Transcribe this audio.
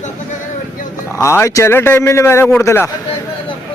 ആ ചില ടൈമിൽ വില കൂടുതലാ.